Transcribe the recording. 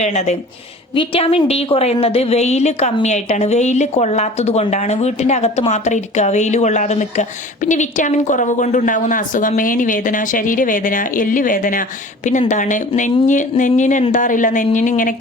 വേണത്. Vitamin D കുറയുന്നത് വെയിൽ കമ്മിയായിട്ടാണ്, വെയിൽ കൊള്ളാത്തത് കൊണ്ടാണ്. വീട്ടിൻ്റെ അകത്ത് മാത്രം ഇരിക്കുക, വെയിൽ കൊള്ളാതെ നിൽക്കുക. പിന്നെ വിറ്റാമിൻ കുറവ് കൊണ്ടുണ്ടാകുന്ന അസുഖം മേനി വേദന, ശരീരവേദന, എല്ല് വേദന. പിന്നെന്താണ് നെഞ്ഞിന് എന്താ അറിയില്ല, നെഞ്ഞിന് ഇങ്ങനെ.